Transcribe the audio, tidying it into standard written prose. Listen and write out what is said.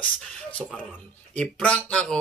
So karon, i-prank na ko.